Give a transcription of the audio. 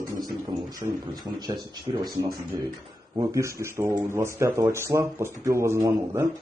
Административного правонарушения, предусмотрено части 4, 18, 9. Вы пишете, что 25 числа поступил у вас звонок, да?